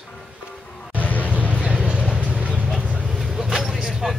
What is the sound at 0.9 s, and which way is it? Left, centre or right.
Music, left.